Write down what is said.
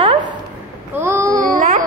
Ooh.